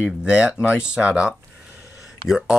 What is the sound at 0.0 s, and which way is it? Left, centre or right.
Speech, right.